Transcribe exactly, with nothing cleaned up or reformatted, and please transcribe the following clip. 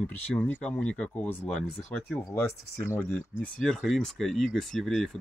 Не причинил никому никакого зла, не захватил власть в Синоде, не сверг римское иго с евреев и